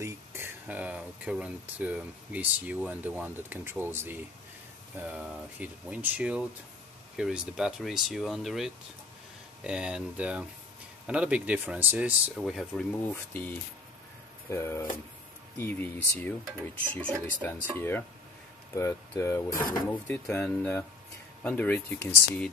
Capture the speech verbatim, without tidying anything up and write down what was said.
Leak uh, current um, E C U and the one that controls the uh, heated windshield. Here is the battery E C U under it. And uh, another big difference is we have removed the uh, E V E C U, which usually stands here, but uh, we have removed it, and uh, under it you can see